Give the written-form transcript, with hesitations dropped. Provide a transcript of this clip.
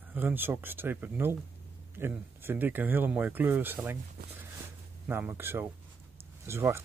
Runsocks 2.0 in, vind ik, een hele mooie kleurenstelling. Namelijk zo zwart.